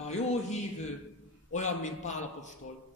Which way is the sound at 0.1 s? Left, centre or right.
Centre.